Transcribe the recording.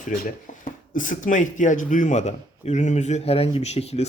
Sürede ısıtma ihtiyacı duymadan, ürünümüzü herhangi bir şekilde